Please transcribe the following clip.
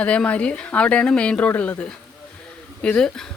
അതേമാതിരി അവിടെയാണ് മെയിൻ റോഡുള്ളത്. ഇത്.